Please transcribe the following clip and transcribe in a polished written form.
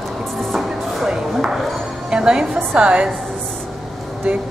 It's the secret flame, and I emphasize the